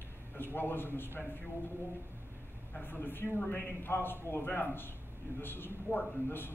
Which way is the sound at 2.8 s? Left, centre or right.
Left.